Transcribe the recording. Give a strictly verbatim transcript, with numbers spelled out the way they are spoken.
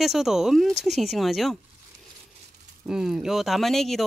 채소도 엄청 싱싱하죠. 음, 요 담아내기도.